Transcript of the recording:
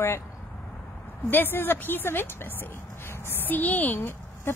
This is a piece of intimacy. Seeing the